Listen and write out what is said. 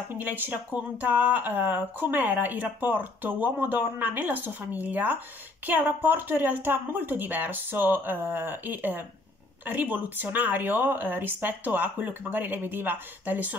Quindi lei ci racconta com'era il rapporto uomo-donna nella sua famiglia, che è un rapporto in realtà molto diverso e rivoluzionario rispetto a quello che magari lei vedeva dalle sue